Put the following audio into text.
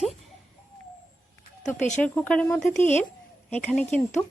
তো প্রেশার কুকারের মধ্যে দিয়ে এখানে কিন্তু